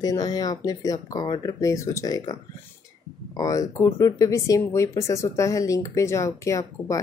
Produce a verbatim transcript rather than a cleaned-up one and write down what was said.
देना है आपने, फिर आपका ऑर्डर प्लेस हो जाएगा। और कोटलूट पे भी सेम वही प्रोसेस होता है, लिंक पे जाके आपको बाय।